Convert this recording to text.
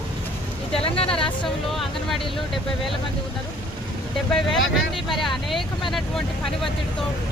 ఈ తెలంగాణ రాష్ట్రంలో అంగన్వాడీలు 70,000 మంది ఉన్నారు. 70,000 మంది మరి అనేకమైనటువంటి పని ఒత్తిడితో.